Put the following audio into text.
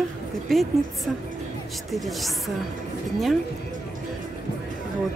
Это пятница, 4 часа дня. Вот.